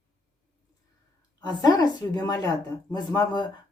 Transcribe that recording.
А зараз, любі малята, ми з вами